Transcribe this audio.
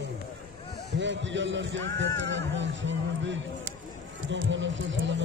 Duo qilganlarga ham katta rahmat, Sovrinbek. Xudo xolasa.